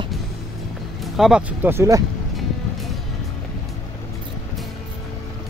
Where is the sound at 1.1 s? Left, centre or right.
Centre.